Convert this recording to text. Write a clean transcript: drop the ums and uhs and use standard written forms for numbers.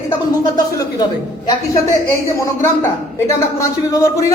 কিতাবুল মুকাদ্দাস হলো কিভাবে? একই সাথে এই যে মনোগ্রামটা, এটা আমরা কোরআন শরীফে ব্যবহার করি না?